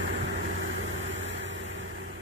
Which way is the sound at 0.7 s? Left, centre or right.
Right.